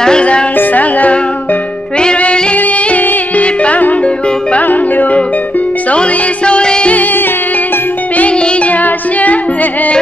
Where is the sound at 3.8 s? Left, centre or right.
Left.